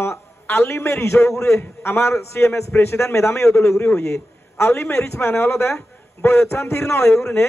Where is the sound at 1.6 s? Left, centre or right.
Left.